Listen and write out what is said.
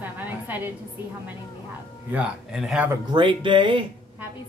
I'm excited to see how many we have. Yeah, and have a great day. Happy